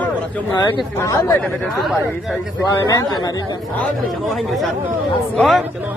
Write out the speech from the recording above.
No, es que si no le meten su país ahí suavemente, marica. Ya no vas a ingresar. ¿No?